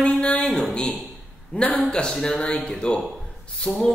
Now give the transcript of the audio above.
りないのに、なんか知らないけど、その